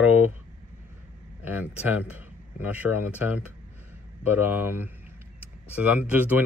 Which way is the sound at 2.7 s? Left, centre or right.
Centre.